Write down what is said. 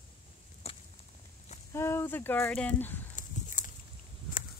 Oh, the garden.